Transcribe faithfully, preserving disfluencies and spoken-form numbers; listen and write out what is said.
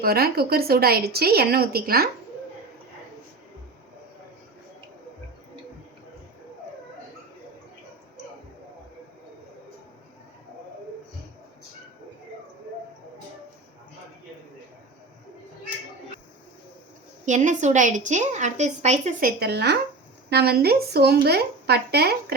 போகிறேன். குக்கர் சூடாயிடுச்சு, எண்ணெய் ஊற்றிக்கலாம். எண்ணெய் சூடாயிடுச்சு. அடுத்து ஸ்பைசஸ் சேர்த்துடலாம். நான் வந்து சோம்பு, பட்டை,